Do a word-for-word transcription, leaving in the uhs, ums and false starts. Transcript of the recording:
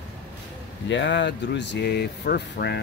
Для друзей, for friends.